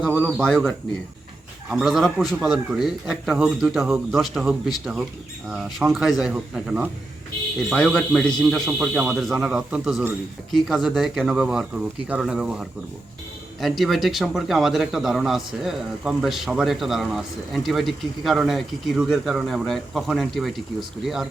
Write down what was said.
কথা বলবো বায়োগাট নিয়ে। আমরা যারা পশুপালন করি, একটা হোক, দুইটা হোক, 10টা হোক, 20টা হোক, সংখ্যায় যাই হোক না কেন, এই বায়োগাট মেডিসিনটা সম্পর্কে আমাদের জানাটা অত্যন্ত জরুরি। কী কাজে দেয়, কেন ব্যবহার করব, কী কারণে ব্যবহার করব। অ্যান্টিবায়োটিক সম্পর্কে আমাদের একটা ধারণা আছে, কম বেশ সবারই একটা ধারণা আছে। অ্যান্টিবায়োটিক কী কী কারণে, কী কী রোগের কারণে আমরা কখন অ্যান্টিবায়োটিক ইউজ করি। আর